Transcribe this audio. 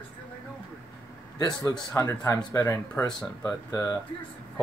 This looks 100 times better in person, but.